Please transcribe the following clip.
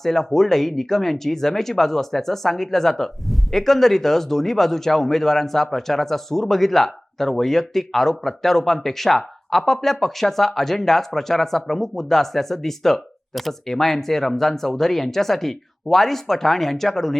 असलेला होल्डही निकम यांची जमेची बाजू असल्याचं सांगितलं जातं. एकंदरीतच दोन्ही बाजूच्या उमेदवारांचा प्रचाराचा सूर बघितला तर वैयक्तिक आरोप प्रत्यारोपांपेक्षा आपापल्या पक्षाचा अजेंडाच प्रचाराचा प्रमुख मुद्दा असल्याचं दिसतं. तसंच एमआयएमचे रमजान चौधरी यांच्यासाठी वारिस पठाण यांच्याकडूनही.